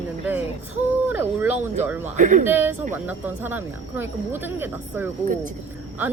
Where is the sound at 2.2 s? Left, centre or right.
Right.